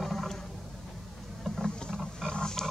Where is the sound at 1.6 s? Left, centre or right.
Left.